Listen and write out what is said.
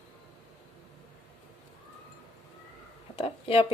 आता या.